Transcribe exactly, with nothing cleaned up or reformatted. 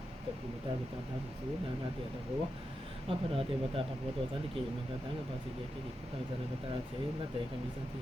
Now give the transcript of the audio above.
จักขุมตาสุตาตาสุสูนาคาเตตะโหอภราเทวตาภควโตสันติเกมังคตังอภาสิเยกิติพุทธังสนังกตาเสนะเตกมิสันติ